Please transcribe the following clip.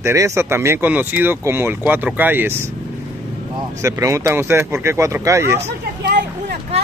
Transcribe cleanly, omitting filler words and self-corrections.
Teresa, también conocido como el Cuatro Calles. Se preguntan ustedes por qué Cuatro Calles. Porque aquí hay una calle.